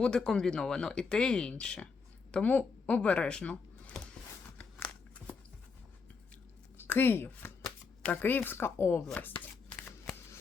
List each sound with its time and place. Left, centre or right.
0.0 s speech: centre
6.7 s speech: left